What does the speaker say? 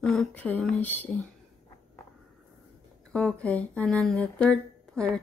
Okay, let me see. Okay, and then the third player.